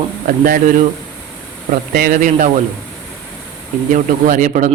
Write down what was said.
എന്തായാലും ഒരു പ്രത്യേകത ഉണ്ടാവുമല്ലോ. ഇന്ത്യ ഒട്ടുക്കും അറിയപ്പെടുന്ന.